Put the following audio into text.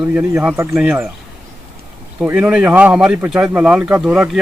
यानी यहाँ तक नहीं आया। तो इन्होंने यहाँ हमारी पंचायत मलान का दौरा किया।